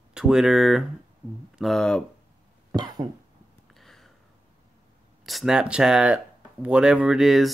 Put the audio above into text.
Twitter, Snapchat, whatever it is.